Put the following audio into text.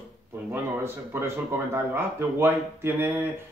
Pues bueno, es por eso el comentario, ah, qué guay, tiene.